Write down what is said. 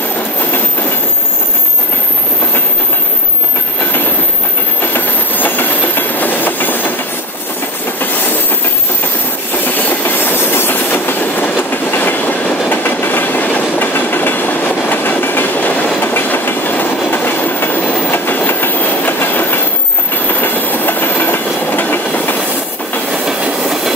(no speech)